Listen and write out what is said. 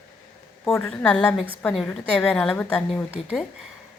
போட்டுட்டு நல்லா மிக்ஸ் பண்ணி விட்டுட்டு தேவையான அளவு தண்ணி ஊற்றிட்டு.